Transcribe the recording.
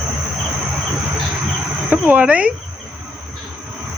പോടേ.